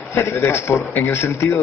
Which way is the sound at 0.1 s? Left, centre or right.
Left.